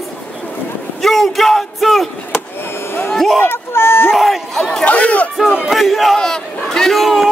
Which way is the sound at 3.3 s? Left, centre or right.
Left.